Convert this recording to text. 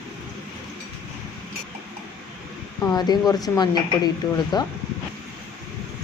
ആദ്യം കുറച്ച് മഞ്ഞൾപ്പൊടി ഇട്ട് കൊടുക്കുക.